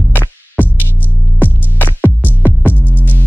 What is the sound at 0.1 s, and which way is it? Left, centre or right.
Music, left.